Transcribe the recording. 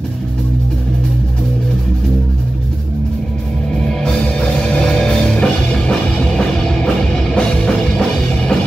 (no speech)